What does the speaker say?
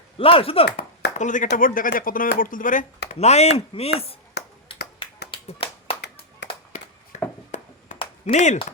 লাল, সুন্দর। তোলা দিকে একটা বোর্ড, দেখা যাক কত নম্বর বোর্ড তুলতে পারে। 9, মিস। নীল।